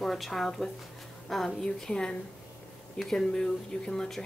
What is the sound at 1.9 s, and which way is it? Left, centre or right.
A woman's voice, centre.